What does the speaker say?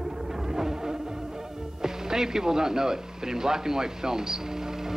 Many people don't know it, but in black and white films,